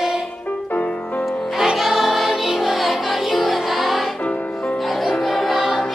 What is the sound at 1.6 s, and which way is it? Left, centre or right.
Music, centre.